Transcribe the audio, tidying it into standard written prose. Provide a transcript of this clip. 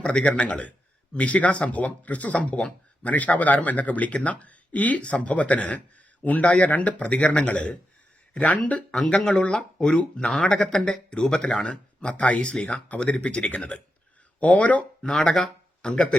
പ്രതികരണങ്ങൾ, മിശിഹാ സംഭവം, ക്രിസ്തു സംഭവം, മനുഷ്യാവതാരം എന്നൊക്കെ വിളിക്കുന്ന ഈ സംഭവത്തിന് ഉണ്ടായ രണ്ട് പ്രതികരണങ്ങൾ രണ്ട് അംഗങ്ങളുള്ള ഒരു നാടകത്തിന്റെ രൂപത്തിലാണ് മത്തായി ശ്ലീഹ അവതരിപ്പിച്ചിരിക്കുന്നത്. ഓരോ നാടക അംഗത്തിലും.